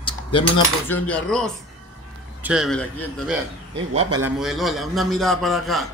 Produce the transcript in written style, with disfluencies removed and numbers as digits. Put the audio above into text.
Deme una porción de arroz. Chévere, aquí está, vean. Es guapa la modelola. Una mirada para acá.